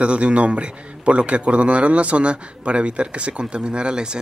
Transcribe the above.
De un hombre, por lo que acordonaron la zona para evitar que se contaminara la escena.